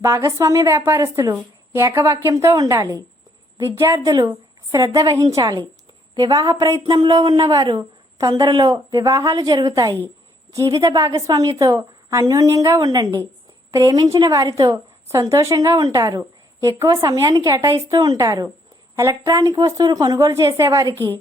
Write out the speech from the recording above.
భాగస్వామ్య వ్యాపారస్తులు ఏకవాక్యంతో ఉండాలి. విద్యార్థులు శ్రద్ధ వహించాలి. వివాహ ప్రయత్నంలో ఉన్నవారు తొందరలో వివాహాలు జరుగుతాయి. జీవిత భాగస్వామితో అన్యోన్యంగా ఉండండి. ప్రేమించిన వారితో సంతోషంగా ఉంటారు. ఎక్కువ సమయాన్ని కేటాయిస్తూ ఉంటారు. ఎలక్ట్రానిక్ వస్తువులు కొనుగోలు చేసేవారికి.